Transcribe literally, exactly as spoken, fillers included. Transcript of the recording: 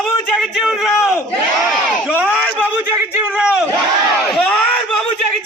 Babu Jagjivan Ram, Johar Babu Jagjivan Ram, Johar Babu.